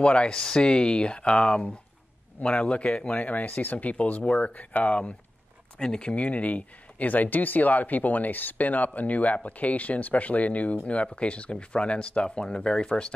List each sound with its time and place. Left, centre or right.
0.0 s speech: left
5.8 s speech: centre